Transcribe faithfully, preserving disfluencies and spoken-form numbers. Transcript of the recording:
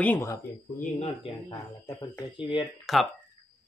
ผู้หญิงบ่ครับ เตียงผู้หญิงนอนเตียงข้างแล้วแต่เพิ่นเสียชีวิต ครับ